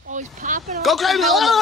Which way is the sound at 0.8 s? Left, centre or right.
Centre.